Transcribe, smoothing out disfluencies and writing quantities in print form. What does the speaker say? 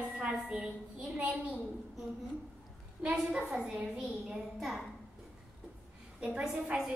Fazer aqui, né, Min? Uhum. Me ajuda a fazer ervilha? Tá. Depois você faz o